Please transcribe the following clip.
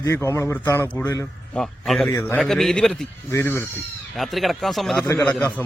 കോമളപുരത്താണ് കൂടുതലും കയറിയത്. ഭീതി വരുത്തി. രാത്രി കിടക്കാൻ.